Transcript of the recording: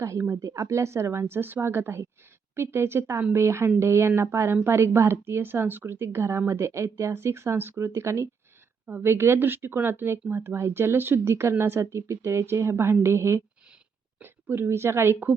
काहीमध्ये आपल्या सर्वांचं स्वागत आहे. पितळेचे तांबे, हंडे यांना पारंपरिक भारतीय सांस्कृतिक घरामध्ये ऐतिहासिक, सांस्कृतिक आणि वेगळ्या दृष्टिकोनातून एक महत्त्व आहे. जलशुद्धीकरणासाठी पितळेचे हे भांडे हे पूर्वीच्या काळी खूप.